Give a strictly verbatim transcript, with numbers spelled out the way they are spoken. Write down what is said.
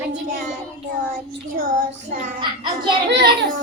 ચાર, પાંચ, છ, સાત, અગિયાર.